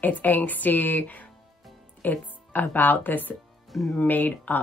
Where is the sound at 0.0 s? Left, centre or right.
Left.